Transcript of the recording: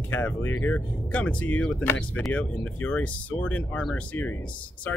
Cavalier here, coming to you with the next video in the Fiore Sword and Armor series. Sorry